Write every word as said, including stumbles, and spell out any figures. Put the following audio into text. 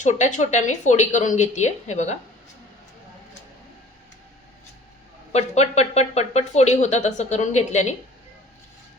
छोट्या छोट्या मी फोडी करून घेतेय. हे बघा, पटपट पटपट पटपट फोडी होतात असं करून घेतल्याने.